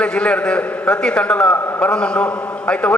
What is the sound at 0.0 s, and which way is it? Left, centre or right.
A man's voice, centre.